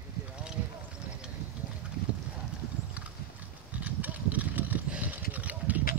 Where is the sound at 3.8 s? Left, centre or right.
Right.